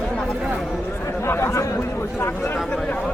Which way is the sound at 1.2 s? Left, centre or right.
Left.